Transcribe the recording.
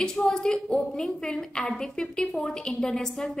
Which was the opening film at the 54th International